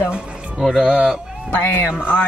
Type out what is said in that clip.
What up? Bam.